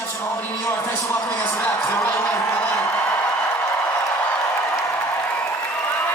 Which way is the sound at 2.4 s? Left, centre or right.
Centre.